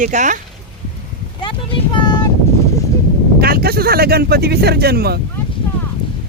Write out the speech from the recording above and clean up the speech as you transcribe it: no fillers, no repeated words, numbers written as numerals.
का? काल कसं झालं गणपती विसर्जन मग?